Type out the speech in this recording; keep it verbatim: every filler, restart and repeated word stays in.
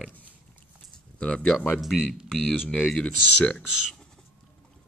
Then I've got my b. B is negative six.